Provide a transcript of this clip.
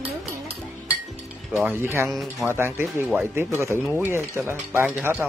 Nước nha các bạn. Rồi Duy Khang hòa tan tiếp, Duy quậy tiếp để coi thử muối cho nó tan cho hết không.